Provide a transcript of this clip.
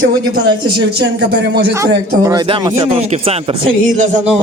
Сьогодні в Палаці Шевченка переможець проекту «Голос країни» Пройдемося трошки в центр. Сергій Лазанов.